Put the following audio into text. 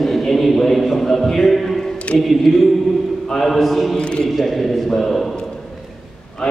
In any way comes up here. If you do, I will see that you get ejected as well. I